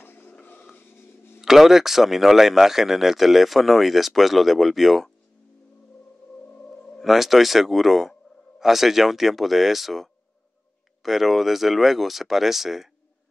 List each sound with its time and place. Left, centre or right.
0.0 s a sound: left
1.4 s speech: centre
7.0 s speech: centre